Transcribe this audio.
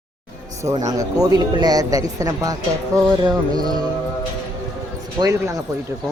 So நாங்கள் கோவிலுக்குள்ளே தரிசனம் பார்க்க போகிறோமே. கோயிலுக்குள்ளே நாங்கள் போயிட்டுருக்கோம்.